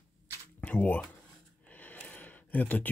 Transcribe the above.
Во. Это.